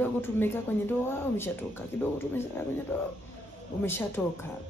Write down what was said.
Kidogo tumekaa kwenye ndoa umeshatoka, kidogo tumekaa kwenye ndoa umeshatoka.